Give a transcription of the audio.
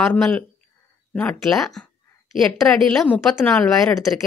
Normal நாட்டில் 8.5 அடியில் 34 wire எடுத்திருக்கேன்.